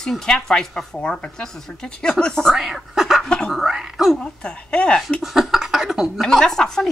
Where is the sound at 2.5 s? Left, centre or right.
Centre.